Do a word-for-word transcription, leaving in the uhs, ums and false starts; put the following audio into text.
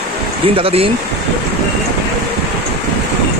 দিন দাদা দিন।